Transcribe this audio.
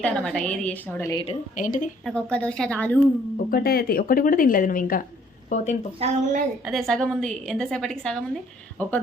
అనమాట. ఏది చేసినా కూడా లేట్. ఏంటిది? నాకు ఒక్క దోశ చాలు. ఒక్కటి కూడా తినలేదు నువ్వు ఇంకా. పో, తినిపో. సగం ఉన్నది. అదే సగం ఉంది. ఎంతసేపటికి సగం ఉంది? ఒక్క.